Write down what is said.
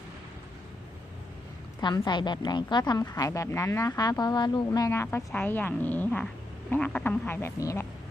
ทำใส่แบบไหนก็ทำขายแบบนั้นนะคะ เพราะว่าลูกแม่นาก็ใช้อย่างนี้ค่ะ แม่นาก็ทำขายแบบนี้แหละ